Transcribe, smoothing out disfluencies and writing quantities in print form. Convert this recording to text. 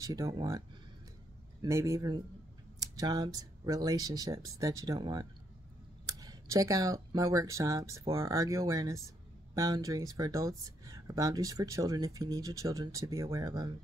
You don't want. Maybe even jobs, relationships that you don't want. Check out my workshops for argue awareness, boundaries for adults, or boundaries for children if you need your children to be aware of them.